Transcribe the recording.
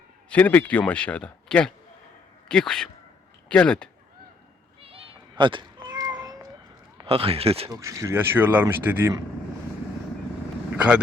Seni bekliyorum aşağıda. Gel. Gel kuşum. Gel hadi. Hadi. Ha gayret. Çok şükür yaşıyorlarmış dediğim.